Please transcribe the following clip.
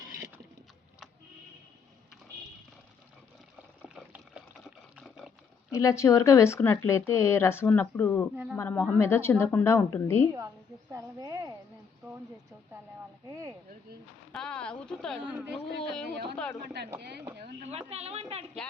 ఇలా చివరిగా వేసుకున్నట్లయితే రసం ఉన్నప్పుడు మన మొహం మీద చిందకుండా ఉంటుంది. ఉతుకుతాడు, నువ్వు ఉతుకుతాడు.